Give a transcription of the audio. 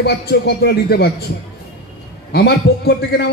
পারছো, কতটা নিতে পারছো। আমার পক্ষ থেকে না।